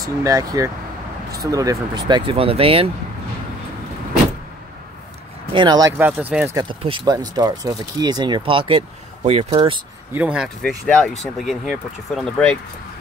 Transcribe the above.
Seen back here, just a little different perspective on the van. And I like about this van, it's got the push button start. So if a key is in your pocket or your purse, you don't have to fish it out. You simply get in here, put your foot on the brake,